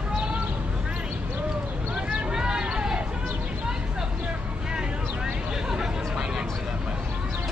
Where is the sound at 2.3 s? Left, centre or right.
Centre.